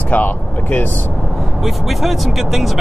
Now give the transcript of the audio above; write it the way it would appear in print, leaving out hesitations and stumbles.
car because we've heard some good things about.